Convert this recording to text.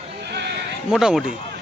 মোটামুটি।